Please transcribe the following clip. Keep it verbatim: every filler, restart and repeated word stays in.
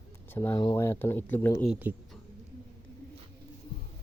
Samahan ko kaya ito ng itlog ng itik.